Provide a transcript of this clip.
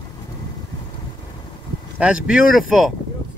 That's beautiful.